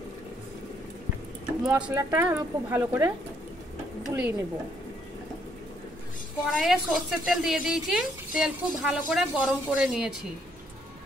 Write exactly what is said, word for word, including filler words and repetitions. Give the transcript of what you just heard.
মশলাটা আমি খুব ভালো করে গুলিয়ে নেব। কড়াইয়ে সর্ষের তেল দিয়ে দিয়েছি, তেল খুব ভালো করে গরম করে নিয়েছি।